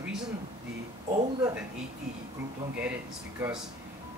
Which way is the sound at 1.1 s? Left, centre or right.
Centre.